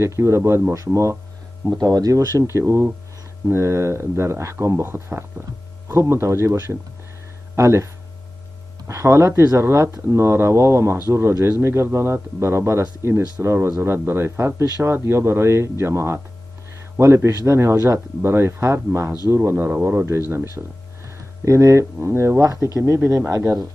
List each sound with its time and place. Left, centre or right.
0.0 s speech: right
1.8 s speech: right
19.5 s speech: right
20.1 s speech: right
21.5 s speech: right